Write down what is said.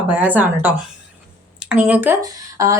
അബയാസാണ് കേട്ടോ. നിങ്ങൾക്ക്.